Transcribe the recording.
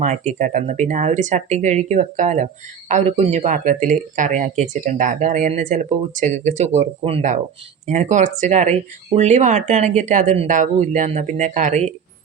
മാറ്റി കേട്ടെന്ന്. പിന്നെ ആ ഒരു ചട്ടി കഴുകി വെക്കാമല്ലോ. ആ ഒരു കുഞ്ഞു പാത്രത്തിൽ കറിയാക്കി വെച്ചിട്ടുണ്ട്. ആ കറി തന്നെ ചിലപ്പോൾ ഉച്ചക്കൊക്കെ ചോർക്കും ഉണ്ടാവും. ഞാൻ കുറച്ച് കറി ഉള്ളി വാട്ടുകയാണെങ്കിൽ അത് ഉണ്ടാവില്ല. എന്നാൽ പിന്നെ കറി.